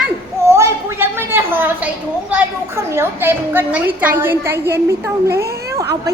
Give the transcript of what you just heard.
โอ้ยกูยังไม่ได้ห่อใส่ถุงเลยดูข้าวเหนียวเต็มกระติก โอ้ยใจเย็นใจเย็นไม่ต้องแล้ว เอาไป